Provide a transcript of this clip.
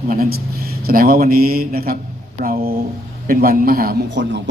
วันนั้นแสดงว่าวันนี้นะครับเราเป็นวันมหามงคลของ